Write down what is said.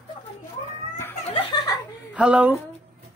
Hello.